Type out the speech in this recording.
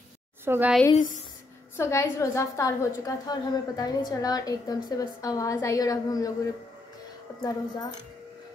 So guys रोज़ा अफ्तार हो चुका था और हमें पता ही नहीं चला और एकदम से बस आवाज़ आई और अब हम लोगों ने अपना रोज़ा।